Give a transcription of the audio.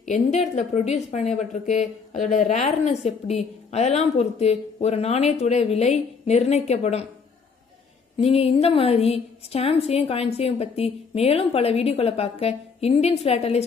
எந்த இடத்துல ப்ரொடியூஸ் பண்ணப்பட்டிருக்கு, அதோட ரேர்னஸ் எப்படி, அதெல்லாம் பொறுத்து ஒரு நாணயத்தோட விலை நிர்ணயிக்கப்படும். நீங்கள் இந்த மாதிரி ஸ்டாம்ப்ஸையும் காயின்ஸையும் பற்றி மேலும் பல வீடியோக்களை பார்க்க இந்தியன் ஃபிலாட்டலிஸ்ட்.